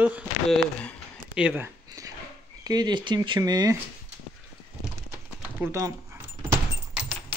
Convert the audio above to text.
Evə. Qeyd etdiyim kimi buradan.